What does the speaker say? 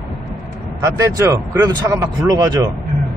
다 뗐죠? 그래도 차가 막 굴러가죠?